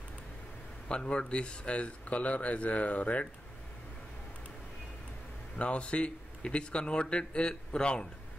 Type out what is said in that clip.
Convert this as color as a red. Now see, it is converted a round.